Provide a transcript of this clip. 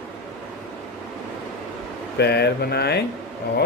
पैर बनाए और।